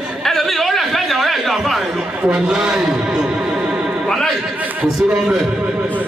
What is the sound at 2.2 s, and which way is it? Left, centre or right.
Music, centre.